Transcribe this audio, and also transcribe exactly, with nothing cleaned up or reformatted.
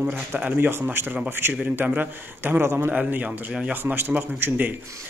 Hətta əlimi yaxınlaşdırıram. Bax, fikir verin dəmirə. Dəmir adamın əlini yandırır. Yəni yaxınlaşdırmaq mümkün deyil.